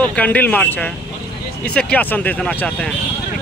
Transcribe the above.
Candle march है, इसे क्या संदेश देना चाहते हैं?